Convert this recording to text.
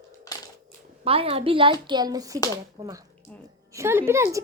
Bayağı bir like gelmesi gerek buna. Evet. Şöyle birazcık.